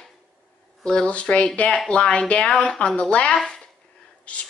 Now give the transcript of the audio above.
Little straight line down on the left,